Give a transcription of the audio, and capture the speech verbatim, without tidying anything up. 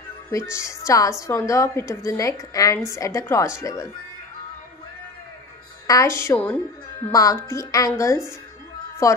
which starts from the pit of the neck, ends at the crotch level. As shown, mark the angles for